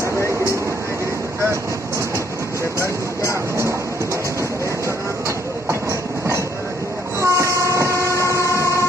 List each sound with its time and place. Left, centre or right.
1.5 s vehicle: right
2.8 s a sound: left
5.7 s train: right
8.4 s train: left